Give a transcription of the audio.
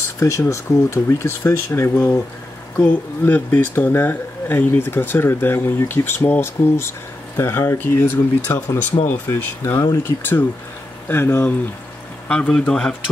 Fish in the school to weakest fish, and they will go live based on that. And you need to consider that when you keep small schools, that hierarchy is going to be tough on the smaller fish. Now I only keep two, and I really don't have too